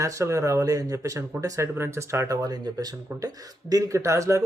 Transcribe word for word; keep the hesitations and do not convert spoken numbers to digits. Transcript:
న్యాచురల్గా రావాలి అని చెప్పేసి అనుకుంటే, side branches start అవ్వాలి అని చెప్పేసి అనుకుంటే, దీనికి టాజ్ లాగా.